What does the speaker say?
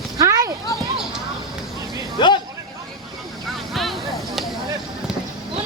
ให้ เดิน